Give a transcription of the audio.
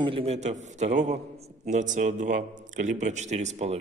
мм, второго на СО2 калибра 4,5.